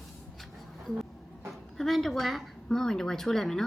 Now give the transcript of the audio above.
ဖဖန်းတစ်ဝက်မော့ဝင်တစ်ဝက်ချိုးလိုက်မယ်နော်။